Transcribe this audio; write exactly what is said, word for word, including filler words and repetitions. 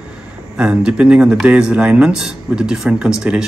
And depending on the day's alignment with the different constellations,